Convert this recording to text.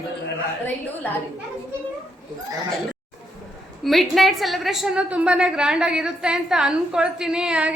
ರೈಲು, lorry. Mid night celebration ತುಂಬಾನೇ grand ಆಗಿರುತ್ತೆ ಅಂತ ಅನ್ಕೊಳ್ತೀನಿ. ಹಾಗೆ.